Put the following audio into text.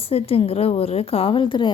ஒரு காவல்துறை.